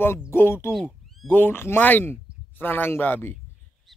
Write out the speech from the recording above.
Wan gowtu, gold mine Sranan ben abi.